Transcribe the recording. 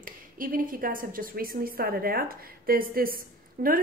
Even if you guys have just recently started out, there's this, notice.